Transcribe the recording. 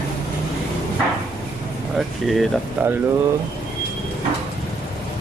Okey, daftar dulu.